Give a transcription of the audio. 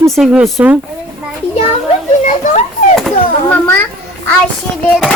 Mu seviyorsun? Evet, ben yavru dinozor buldum. Ama Ayşe'leri.